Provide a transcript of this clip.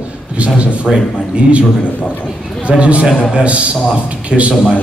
Because I was afraid my knees were going to buckle. I just had the best soft kiss of my